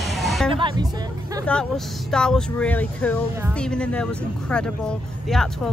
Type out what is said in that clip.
I might be sick. That was really cool. The theming in there was incredible. The actual